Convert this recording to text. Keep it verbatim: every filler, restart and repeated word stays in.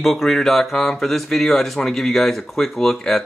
ebook reader dot com. For this video, I just want to give you guys a quick look at